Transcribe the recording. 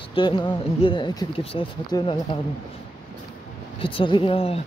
Döner, in jeder Ecke gibt es einfach Dönerladen. Pizzeria.